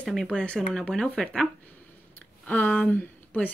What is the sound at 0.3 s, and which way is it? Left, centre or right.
Speech, centre.